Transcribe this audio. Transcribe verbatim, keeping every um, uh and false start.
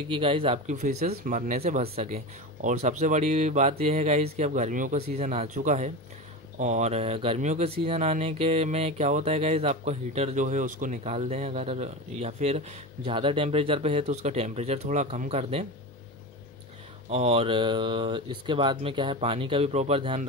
कि गाइस आपकी फिशेस मरने से बच सके। और सबसे बड़ी बात यह है गाइस कि अब गर्मियों का सीज़न आ चुका है और गर्मियों के सीज़न आने के में क्या होता है गाइस, आपका हीटर जो है उसको निकाल दें अगर, या फिर ज़्यादा टेम्परेचर पे है तो उसका टेम्परेचर थोड़ा कम कर दें। और इसके बाद में क्या है, पानी का भी प्रॉपर ध्यान।